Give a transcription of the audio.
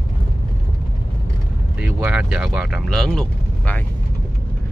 Đi qua chợ Bàu Tràm Lớn luôn. Đây.